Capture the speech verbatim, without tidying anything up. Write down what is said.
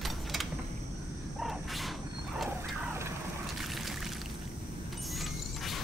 (no speech)